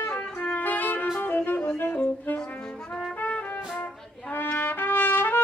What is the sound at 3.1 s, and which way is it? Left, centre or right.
Trumpet, left.